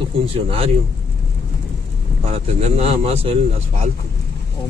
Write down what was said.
Funcionario para tener nada más el asfalto.